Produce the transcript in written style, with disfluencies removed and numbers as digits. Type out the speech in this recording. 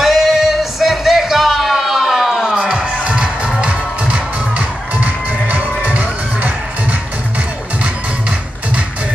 Cendejas.